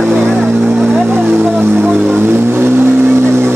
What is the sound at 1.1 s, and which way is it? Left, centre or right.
Vehicle, right.